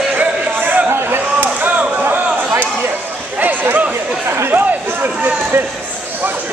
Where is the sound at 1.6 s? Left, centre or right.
Right.